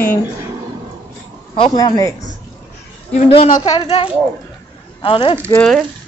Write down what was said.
Hopefully I'm next. You been doing okay today? Oh, that's good.